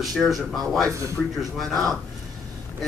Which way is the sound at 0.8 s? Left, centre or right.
Right.